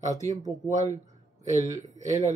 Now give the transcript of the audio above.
A tiempo cual él.